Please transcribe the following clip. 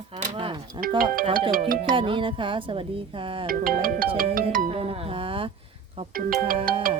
ค่ะงั้นก็ขอจบคลิปแค่นี้นะคะ สวัสดีค่ะ กดไลค์กดแชร์ให้ยายหนิงด้วยนะคะ ขอบคุณค่ะ